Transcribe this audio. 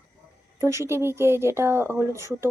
তুলসী দেবীকে যেটা হলুদ সুতো।